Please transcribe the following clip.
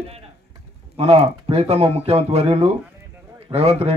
మన ప్రియతమ ముఖ్యమంత్రి వర్యులు రేవంత్ రెడ్డి.